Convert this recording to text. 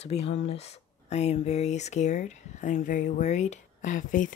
To be homeless. I am very scared. I am very worried. I have faith.